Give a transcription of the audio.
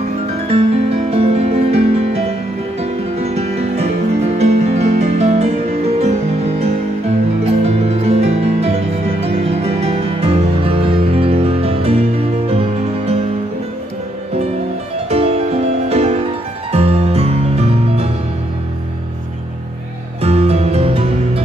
(no speech)